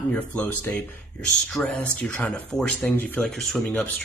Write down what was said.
In your flow state, you're stressed, you're trying to force things, you feel like you're swimming upstream.